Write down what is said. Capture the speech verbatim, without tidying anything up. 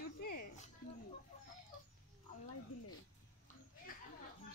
উঠে আল্লাহ দিলে।